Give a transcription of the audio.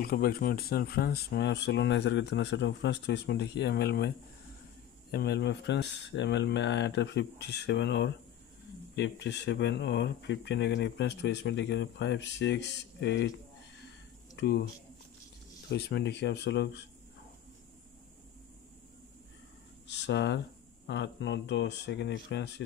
Welcome back to my channel friends, मैं आपसे लोग नजर करना चाहता हूँ फ्रेंड्स। तो इसमें देखिए ML में फ्रेंड्स, ML में आया था 57 और 57 और 15 अगेन फ्रेंड्स। तो इसमें देखिए 5 6 8 2। तो इसमें देखिए आप सब लोग 4 8 9 10 सेकेंड फ्रेंड्स।